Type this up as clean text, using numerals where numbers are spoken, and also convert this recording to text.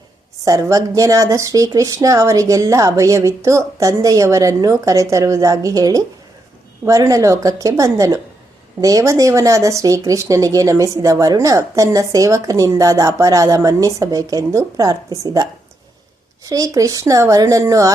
ಸರ್ವಜ್ಞನಾದ ಶ್ರೀಕೃಷ್ಣ ಅವರಿಗೆಲ್ಲ ಅಭಯವಿತ್ತು ತಂದೆಯವರನ್ನು ಕರೆತರುವುದಾಗಿ ಹೇಳಿ ವರುಣಲೋಕಕ್ಕೆ ಬಂದನು. ದೇವದೇವನಾದ ಶ್ರೀಕೃಷ್ಣನಿಗೆ ನಮಿಸಿದ ವರುಣ ತನ್ನ ಸೇವಕನಿಂದಾದ ಅಪರಾಧ ಮನ್ನಿಸಬೇಕೆಂದು ಪ್ರಾರ್ಥಿಸಿದ. ಶ್ರೀಕೃಷ್ಣ ವರುಣನ್ನು.